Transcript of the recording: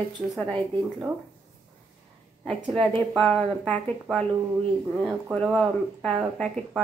చూసారా దీంట్లో యాక్చువల్గా అదే ప్యాకెట్ పాలు, కొరవ ప్యాకెట్ పాలు.